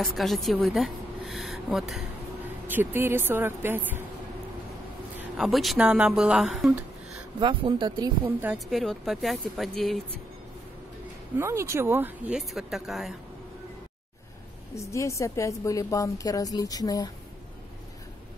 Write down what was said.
Скажете вы, да? Вот 4,45. Обычно она была 2 фунта, 3 фунта, а теперь вот по 5 и по 9. Ну ничего, есть хоть такая. Здесь опять были банки различные.